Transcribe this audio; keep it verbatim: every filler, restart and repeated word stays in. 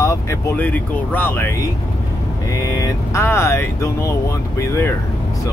A political rally, and I do not want to be there. So.